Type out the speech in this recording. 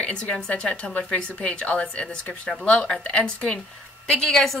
Instagram, Snapchat, Tumblr, Facebook page, all that's in the description down below or at the end screen. Thank you guys so